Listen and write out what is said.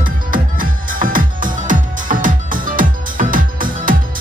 (no speech)